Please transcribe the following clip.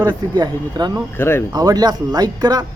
परिस्थिती आहे मित्रांनो. खरं आहे मित्रांनो. आवडल्यास लाईक करा.